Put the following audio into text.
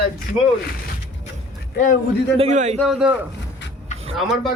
দেখি ভাই। আমার।